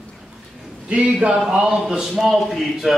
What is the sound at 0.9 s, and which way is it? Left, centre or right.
Speech, right.